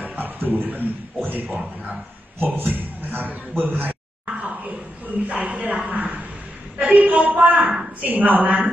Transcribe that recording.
ปรับจูนให้มันโอเคก่อนนะครับ ผมคิดนะครับเมืองไทย ขอบเขตทุนวิจัยที่ได้รับมา แต่ที่พบว่าสิ่งเหล่านั้น